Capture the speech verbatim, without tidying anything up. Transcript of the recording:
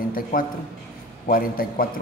y cuatro, cuarenta y cuatro.